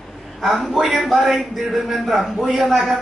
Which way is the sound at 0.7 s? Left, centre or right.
Centre.